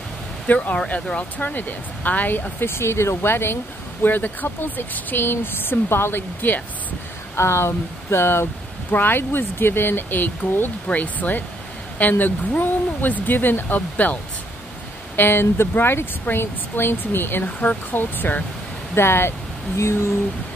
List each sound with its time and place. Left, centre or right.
0.5 s speech: left
2.7 s speech: left
4.0 s speech: left
7.3 s speech: left
8.9 s speech: left
15.1 s speech: left
18.9 s speech: left